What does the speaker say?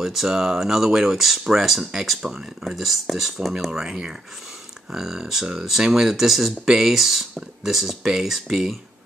It's another way to express an exponent, or this formula right here. So the same way that this is base, B.